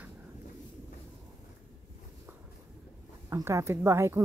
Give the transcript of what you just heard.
Ang kapitbahay kong.